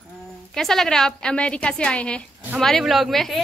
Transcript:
कैसा लग रहा है आप अमेरिका से आए हैं हमारे ब्लॉग में?